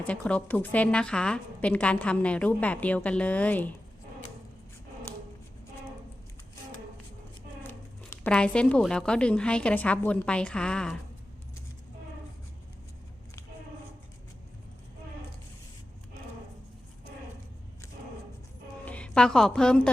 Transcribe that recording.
จะครบทุกเส้นนะคะ เป็นการทำในรูปแบบเดียวกันเลย ปลายเส้นผูกแล้วก็ดึงให้กระชับวนไปค่ะ ปาขอเพิ่มเติ